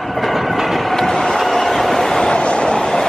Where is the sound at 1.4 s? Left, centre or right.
Centre.